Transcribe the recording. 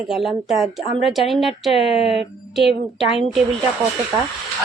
গেলাম। তা আমরা জানি না টাইম টেবিলটা কতটা।